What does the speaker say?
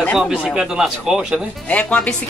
Com a bicicleta nas costas, né? É, com a bicicleta.